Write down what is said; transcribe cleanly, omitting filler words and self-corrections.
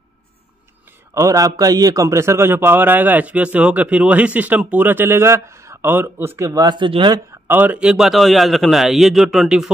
और आपका ये कंप्रेसर का जो पावर आएगा HPS से होकर फिर वही सिस्टम पूरा चलेगा। और उसके बाद से जो है, और एक बात और याद रखना है, ये जो 24